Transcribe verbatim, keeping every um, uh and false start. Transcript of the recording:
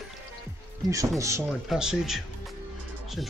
Useful side passage. Central.